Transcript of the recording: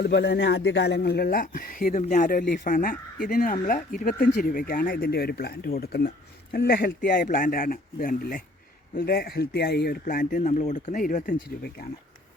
അതുപോലെ തന്നെ ആദ്യകാലങ്ങളിലുള്ള ഇതും നാരോ ലീഫാണ്. ഇതിന് നമ്മൾ 25 രൂപയ്ക്കാണ് ഇതിന്റെ ഒരു പ്ലാന്റ് കൊടുക്കുന്നത്. നല്ല ഹെൽത്തിയായ പ്ലാന്റാണ്. ഇത് കണ്ടില്ലേ, വളരെ ഹെൽത്തിയായ ഈ ഒരു പ്ലാന്റിന് നമ്മൾ കൊടുക്കുന്നത് 25 രൂപയ്ക്കാണ്.